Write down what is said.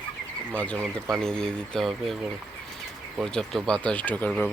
মাঝে মধ্যে পানি দিয়ে দিতে হবে এবং পর্যাপ্ত বাতাস ঢোকার ব্যবস্থা।